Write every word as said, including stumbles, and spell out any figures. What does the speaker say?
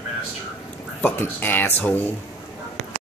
Fucking asshole.